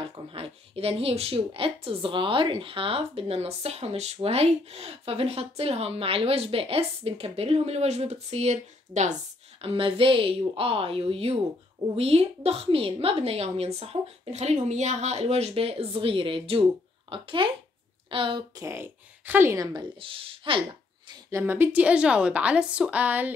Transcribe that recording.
بالكم هاي. إذا he و she و it صغار نحاف، بدنا ننصحهم شوي، فبنحط لهم مع الوجبة s، بنكبر لهم الوجبة بتصير does. اما they و I و you و we ضخمين، ما بدنا إياهم ينصحوا، بنخلي لهم إياها الوجبة صغيرة do. Okay، خلينا نبلش. هلا لما بدي اجاوب على السؤال.